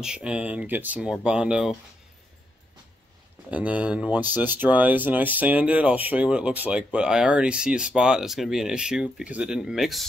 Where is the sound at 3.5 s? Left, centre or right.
Centre.